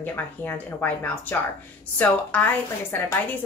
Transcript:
Get my hand in a wide mouth jar. So like I said, I buy these.